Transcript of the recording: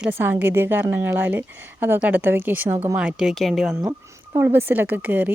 ചില സാങ്കേതിക കാരണങ്ങളാൽ അതൊക്കെ അടുത്ത വെക്കേഷൻ നമുക്ക് മാറ്റി വയ്ക്കേണ്ടി വന്നു. നമ്മൾ ബസ്സിലൊക്കെ കയറി.